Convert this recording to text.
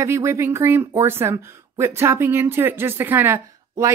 Heavy whipping cream or some whipped topping into it just to kind of